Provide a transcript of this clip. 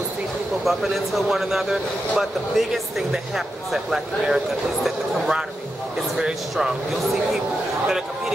See people bumping into one another, but the biggest thing that happens at Black America is that the camaraderie is very strong. You'll see people that are competing.